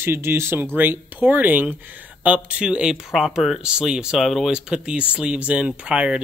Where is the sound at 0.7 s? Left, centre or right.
Right.